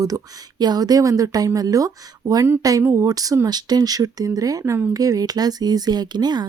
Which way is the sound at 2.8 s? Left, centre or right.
Right.